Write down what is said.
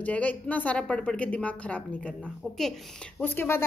जाएगा, इतना सारा पढ़ पढ़ के दिमाग खराब नहीं करना। ओके, उसके बाद।